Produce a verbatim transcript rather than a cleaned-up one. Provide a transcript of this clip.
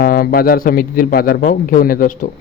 बाजार समितीतील बाजारभाव घेऊन येत असतो.